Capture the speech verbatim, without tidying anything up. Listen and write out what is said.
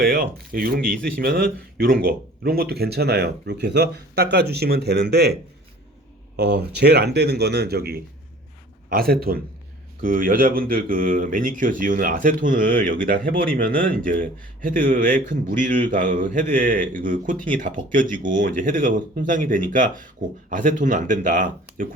이런 게 있으시면은 요런 거, 이런 것도 괜찮아요. 이렇게 해서 닦아주시면 되는데, 어, 제일 안 되는 거는 저기 아세톤. 그 여자분들 그 매니큐어 지우는 아세톤을 여기다 해버리면은 이제 헤드에 큰 무리를 가, 헤드에 그 코팅이 다 벗겨지고 이제 헤드가 손상이 되니까 그 아세톤은 안 된다.